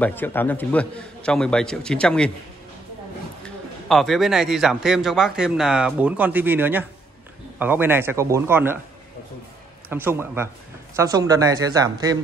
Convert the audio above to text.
7 triệu 890 cho 17 triệu 900 nghìn. Ở phía bên này thì giảm thêm cho bác thêm là 4 con tivi nữa nhá. Ở góc bên này sẽ có 4 con nữa. Samsung ạ, vâng. Samsung đợt này sẽ giảm thêm.